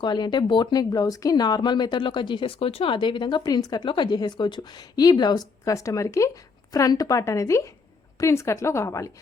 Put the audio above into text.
అంటే boat neck బ్లౌజ్కి normal మెథడ్లో కట్ చేసేసుకోవచ్చు, అదేవిధంగా ప్రిన్స్ కట్లో కట్ చేసేసుకోవచ్చు. ఈ బ్లౌజ్ కస్టమర్కి ఫ్రంట్ పార్ట్ అనేది ప్రిన్స్ కట్లో కావాలి.